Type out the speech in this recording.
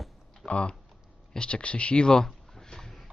O, jeszcze krzesiwo.